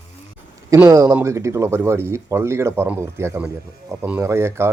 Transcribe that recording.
ഇന്ന് നമുക്ക് കിട്ടിയിട്ടുള്ള പരിപാടി പള്ളിയുടെ പറമ്പ് വൃത്തിയാക്കാൻ വേണ്ടിയായിരുന്നു. അപ്പം നിറയെ കാട്.